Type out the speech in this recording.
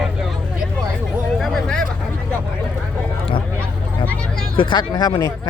เนาะครับคือคักนะครับวันนี้